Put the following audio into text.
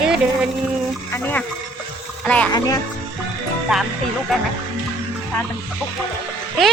เดิน อันเนี้ย อะไรอ่ะ อันเนี้ย สามสี่ลูกได้ไหม ทานเป็นลูก